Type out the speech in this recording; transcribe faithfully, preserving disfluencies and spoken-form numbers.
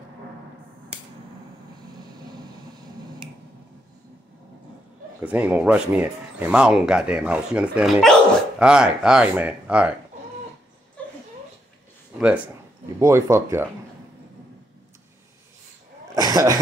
Because he ain't gonna rush me in, in my own goddamn house. You understand me? All right, all right, man. All right. Listen, your boy fucked up.